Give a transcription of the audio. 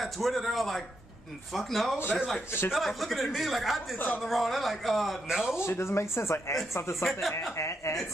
At Twitter, they're all like, fuck no. They're like looking at me like I did something wrong. They're like, no. Shit doesn't make sense. Like, add something, something, add, add, add.